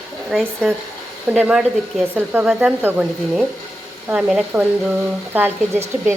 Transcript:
Rice ಉಂಡೆ ಮಾಡೋದಕ್ಕೆ ಸ್ವಲ್ಪ ಬಾದಾಮಿ ತೊಗೊಂಡಿದ್ದೀನಿ. ಆಮೇಲೆ ಒಂದು 1/4 ಕೆಜಿಯಷ್ಟು ಬೆಲ್ಲ.